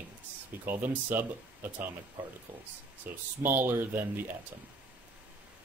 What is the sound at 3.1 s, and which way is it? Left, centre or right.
Speech, right.